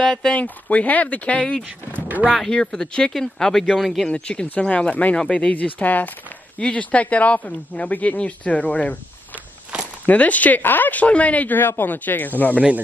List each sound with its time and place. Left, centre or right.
0.0 s speech: centre
0.3 s speech: left
2.0 s a sound: right
2.5 s speech: centre
4.1 s speech: centre
10.0 s speech: left
12.5 s speech: right